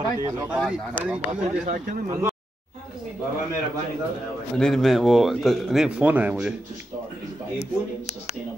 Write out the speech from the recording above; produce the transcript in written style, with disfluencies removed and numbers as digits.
नहीं, मैं वो नहीं, फ़ोन आया मुझे।